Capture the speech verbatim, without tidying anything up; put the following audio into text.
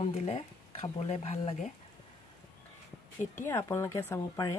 দিলে খাবলৈ ভাল লাগে। এতিয়া আপোনালোকে চাব পাৰে।